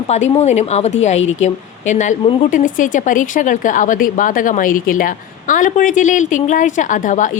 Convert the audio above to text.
13-നും അവധിയായിരിക്കും. എന്നാൽ മുൻകൂട്ടി നിശ്ചയിച്ച പരീക്ഷകൾക്ക് അവധി ബാധകമായിരിക്കില്ല. ആലപ്പുഴ ജില്ലയിൽ തിങ്കളാഴ്ച അഥവാ